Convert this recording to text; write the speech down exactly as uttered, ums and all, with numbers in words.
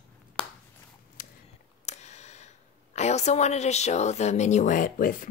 I also wanted to show the minuet with